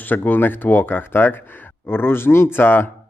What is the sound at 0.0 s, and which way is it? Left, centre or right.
A man's voice, left.